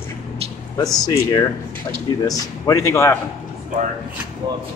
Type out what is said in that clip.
Let's see here if I can do this. What do you think will happen? Spark.